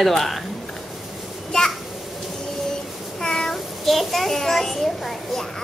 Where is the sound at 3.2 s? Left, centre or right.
Centre.